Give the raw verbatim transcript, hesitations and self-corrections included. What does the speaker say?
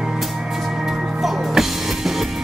Four.